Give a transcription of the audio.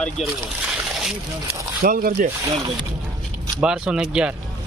ચાલ કરજે. 1211.